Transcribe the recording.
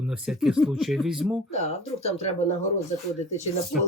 На всякий случай візьму. Да, а вдруг там треба на город заходити чи на поле.